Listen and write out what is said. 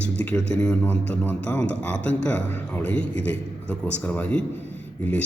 ಸುದ್ದಿ ಕೇಳ್ತೇನೆ ಅನ್ನುವಂಥ ಒಂದು ಆತಂಕ ಅವಳಿಗೆ ಇದೆ. ಅದಕ್ಕೋಸ್ಕರವಾಗಿ ಇಲ್ಲಿ.